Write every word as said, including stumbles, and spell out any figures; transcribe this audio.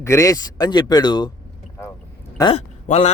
Grace అని చెప్పాడు. అవును. ఆ? వాళ్ళ.